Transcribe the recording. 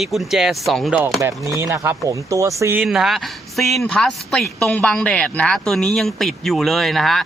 มีกุญแจ 2 ดอกแบบนี้นะครับผมตัวซีลนะฮะซีลพลาสติกตรงบังแดดนะฮะตัวนี้ยังติดอยู่เลยนะฮะ